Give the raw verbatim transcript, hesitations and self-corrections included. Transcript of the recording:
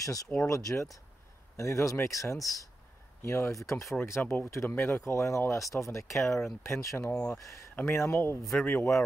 Are legit, and it does make sense. You know, if it comes, for example, to the medical and all that stuff and the care and pension, all that. I mean, I'm all very aware.